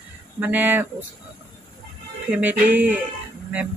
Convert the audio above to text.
Mane family.